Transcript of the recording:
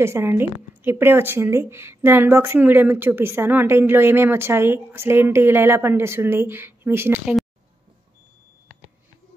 చేశానండి, ఇప్పుడే వచ్చింది. దాని అన్బాక్సింగ్ వీడియో మీకు చూపిస్తాను. అంటే ఇందులో ఏమేమి వచ్చాయి, అసలు ఏంటి, ఇలా ఎలా పనిచేస్తుంది మిషన్.